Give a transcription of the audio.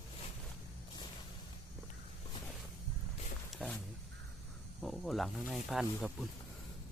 ใช่ โอ้หลังข้างในผ่านอยู่ครับคุณ